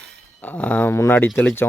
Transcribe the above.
முன்னாடி தெளித்தோம்.